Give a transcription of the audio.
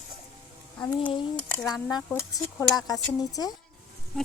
আমি এই রান্না করছি খোলা আকাশের নিচে।